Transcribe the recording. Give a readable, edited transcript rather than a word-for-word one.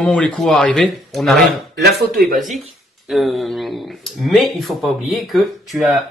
Moment où les coureurs arrivaient, on arrive. La photo est basique, mais il faut pas oublier que tu as